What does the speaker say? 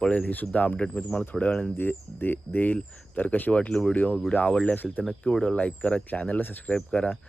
पळेल, ही सुद्धा अपडेट मी तुम्हाला थोड्या वेळाने देईल. तर कशी वाटली व्हिडिओ? व्हिडिओ आवडले असेल तर नक्की व्हिडिओ लाईक करा, चॅनलला सबस्क्राईब करा.